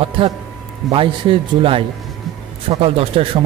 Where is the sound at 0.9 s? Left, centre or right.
Right.